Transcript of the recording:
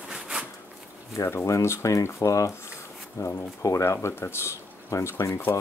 Got a lens cleaning cloth. I won't pull it out, but that's lens cleaning cloth.